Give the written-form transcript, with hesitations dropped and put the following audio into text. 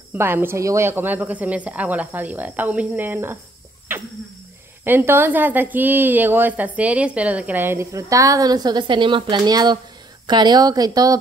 Vaya, muchachos, yo voy a comer porque se me hace agua la saliva. Están mis nenas. Entonces, hasta aquí llegó esta serie. Espero de que la hayan disfrutado. Nosotros tenemos planeado karaoke y todo.